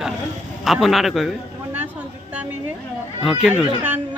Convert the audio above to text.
ଆପଣ ନାଁଟା କହିବେ? ମୋର୍ ନାଁ ସଂଯୁକ୍ତା ମେହେର। ହଁ, କେନ୍ ରହୁଛନ୍? ଦୋକାନ।